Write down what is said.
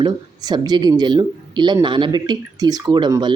సబ్జా గింజలను ఇలా నానబెట్టి తీసుకోవడం వల్ల.